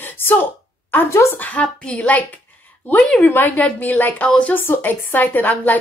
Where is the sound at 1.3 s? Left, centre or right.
Left.